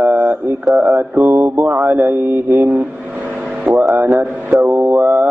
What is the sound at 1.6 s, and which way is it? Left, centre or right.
Speech, right.